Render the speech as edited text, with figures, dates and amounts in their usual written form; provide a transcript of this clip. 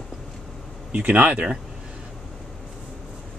You can either